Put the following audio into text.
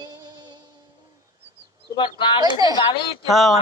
তোমার গাড়ি। হ্যাঁ।